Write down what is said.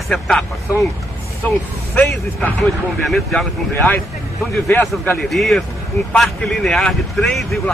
Essa etapa são 6 estações de bombeamento de águas pluviais, são diversas galerias, um parque linear de 3,4